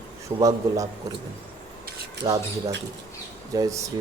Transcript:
সৌভাগ্য লাভ করবেন। রাধে রাধে, জয় শ্রী।